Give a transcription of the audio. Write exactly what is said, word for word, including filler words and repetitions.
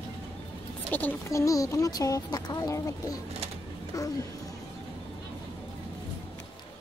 Speaking of Clinique, I'm not sure if the color would be um,